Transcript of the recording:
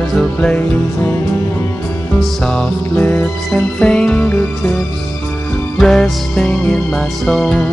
Are blazing, soft lips and fingertips resting in my soul.